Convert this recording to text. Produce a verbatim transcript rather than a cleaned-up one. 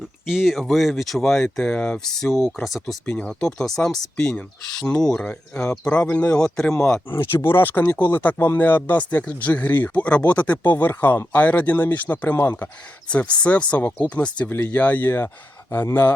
І ви відчуваєте всю красоту спінінга. Тобто сам спінінг, шнур, е, правильно його тримати. Чебурашка ніколи так вам не віддасть, як джигріг. Работати по верхам, аеродинамічна приманка. Це все в совокупності влияє е, на.